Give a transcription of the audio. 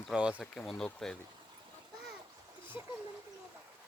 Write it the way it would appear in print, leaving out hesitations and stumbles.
ಪ್ರವಾಸಕ್ಕೆ ಮುಂದೋಗ್ತಾ ಇದ್ದೀವಿ.